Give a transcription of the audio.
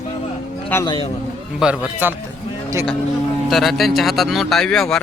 चालला यावर. बरं बरं चालतंय, ठीक आहे. तर त्यांच्या हातात नोट आहे, व्यवहार.